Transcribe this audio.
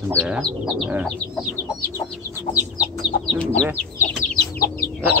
같은데. 예. 여기 왜?